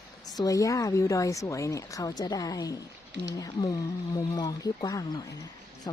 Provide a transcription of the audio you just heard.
สวยย่าวิวดอยสวยเนี่ยเขาจะได้ นี่มุมมองที่กว้างหน่อยนะ